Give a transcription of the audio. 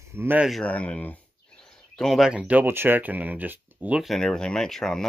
Measuring and going back and double checking and just looking at everything, make sure I'm